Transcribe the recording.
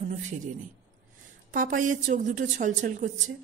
এখনো ফেরেনি। পাপাইয়ের চোখ দুটো ছলছল করছে।